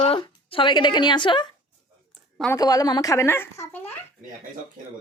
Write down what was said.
সবাইকে ডেকে নিয়ে আসো। মামাকে বলো মামা খাবে না। খাবে না। আমি একাই সব খেয়ে নেবো।